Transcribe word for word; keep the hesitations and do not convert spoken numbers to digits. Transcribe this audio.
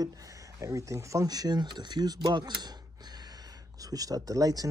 Everything functions. The fuse box. Switched out the lights in.